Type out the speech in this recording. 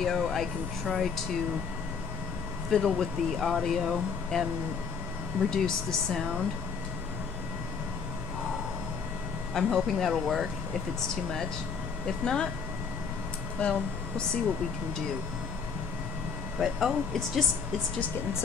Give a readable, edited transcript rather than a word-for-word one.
I can try to fiddle with the audio and reduce the sound. I'm hoping that'll work if it's too much. If not, well, we'll see what we can do. But oh, it's just getting